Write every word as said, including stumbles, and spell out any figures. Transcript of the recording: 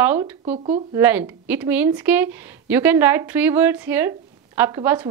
Cloud Cuckoo Land. It means के you can write three words here. आपके पास।